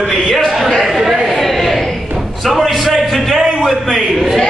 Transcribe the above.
Me. Yesterday. Somebody say today with me.